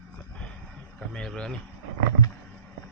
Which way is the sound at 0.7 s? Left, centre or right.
Centre.